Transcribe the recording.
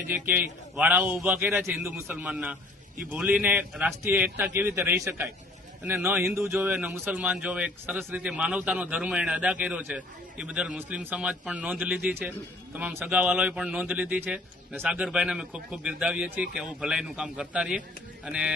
જે કે વાળાઓ ઊભા કર્યા છે હિન્દુ મુસલમાનના, એ ભૂલીને રાષ્ટ્રીય એકતા કેવી રીતે રહી શકાય અને ન હિન્દુ જોવે ન મુસલમાન જોવે, એક સરસ રીતે માનવતાનો ધર્મ એણે અદા કર્યો છે. એ બદલ મુસ્લિમ સમાજ પણ નોંધ લીધી છે, તમામ સગાવાલાઓએ પણ નોંધ લીધી છે અને સાગરભાઈને અમે ખૂબ ખૂબ બિરદાવીએ છીએ કે આવું ભલાઈનું કામ કરતા રહીએ અને.